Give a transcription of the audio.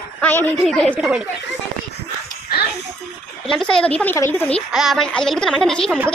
ఇట్లా అనిపిస్తుంది ఏదో దీపం ఇట్లా వెలుగుతుంది. అది వెలుగుతున్న మంటను తీసి ఇట్లా ముగ్గు.